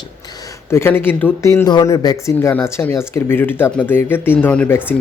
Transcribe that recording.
তো এখানে কিন্তু তিন ধরনের ভ্যাকসিন গান আছে। আমি আজকের ভিডিওটিতে আপনাদেরকে তিন ধরনের ভ্যাকসিন।